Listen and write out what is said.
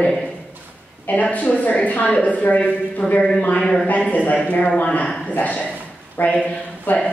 And up to a certain time, it was for very minor offenses like marijuana possession, right? But